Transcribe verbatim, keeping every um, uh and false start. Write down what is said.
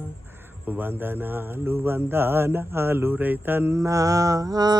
వందనాలు వందనాలు రైతన్నా.